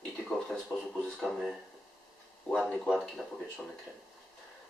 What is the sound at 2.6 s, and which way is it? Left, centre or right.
Speech, centre.